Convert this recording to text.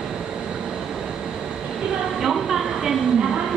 4番線。